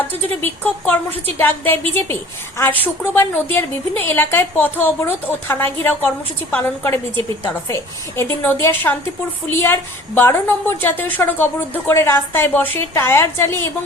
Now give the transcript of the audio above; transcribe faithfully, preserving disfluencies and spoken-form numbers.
রাজ্য জুড়ে বিক্ষোভ কর্মসূচি ডাক দেয় বিজেপি। আর শুক্রবার নদিয়ার বিভিন্ন এলাকায় পথ অবরোধ ও থানা ঘেরাও কর্মসূচি পালন করে বিজেপির তরফে। এদিন নদিয়ার শান্তিপুর ফুলিয়ার বারো নম্বর জাতীয় সড়ক অবরুদ্ধ করে রাস্তায় বসে টায়ার জ্বালিয়ে এবং।